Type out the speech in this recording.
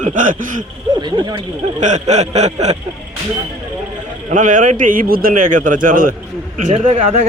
അണ്ണാ, variety ഈ ബുദ്ധന്റെ ഒക്കെ എത്ര ചെറുത്? ചെറുതൊക്കെ അതൊക്കെ.